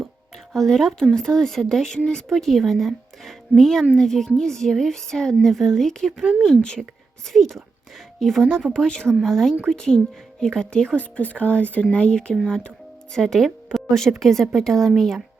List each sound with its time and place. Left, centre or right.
0.5 s a woman's voice: centre